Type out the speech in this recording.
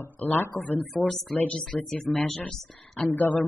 Lack of enforced legislative measures and government.